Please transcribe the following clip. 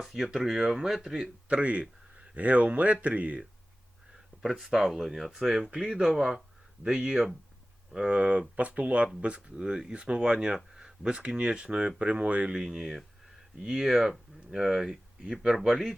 Є три геометрії представлення. Це Евклідова, де є постулат існування безкінечної прямої лінії, є гіперболічна.